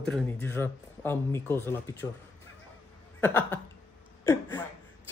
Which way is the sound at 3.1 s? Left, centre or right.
Centre.